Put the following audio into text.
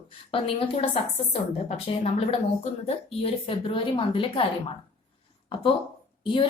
അപ്പൊ നിങ്ങൾക്കിവിടെ സക്സസ് ഉണ്ട്, പക്ഷേ നമ്മളിവിടെ നോക്കുന്നത് ഈ ഒരു ഫെബ്രുവരി മന്തിലെ കാര്യമാണ്. അപ്പോൾ ഈ ഒരു